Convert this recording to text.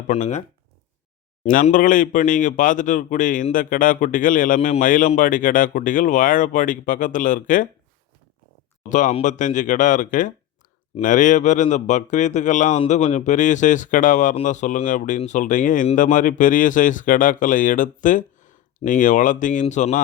பண்ணுங்கள். நண்பர்களே, இப்போ நீங்கள் பார்த்துட்டு இருக்கக்கூடிய இந்த கிடா குட்டிகள் எல்லாமே மயிலம்பாடி கிடா குட்டிகள். வாழப்பாடிக்கு பக்கத்தில் இருக்குது. மொத்தம் 55 கிடா இருக்குது. நிறைய பேர் இந்த பக்ரீத்துக்கெல்லாம் வந்து கொஞ்சம் பெரிய சைஸ் கிடாவாக இருந்தால் சொல்லுங்கள் அப்படின்னு சொல்கிறீங்க. இந்த மாதிரி பெரிய சைஸ் கிடாக்களை எடுத்து நீங்கள் வளர்த்தீங்கன்னு சொன்னால்.